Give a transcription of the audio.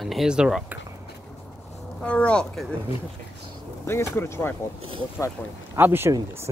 And here's the rock. A rock! I think it's called a tripod or tripoint. I'll be showing this.